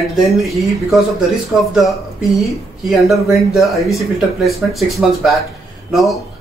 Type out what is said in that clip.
And then he, because of the risk of the PE, he underwent the IVC filter placement 6 months back. Now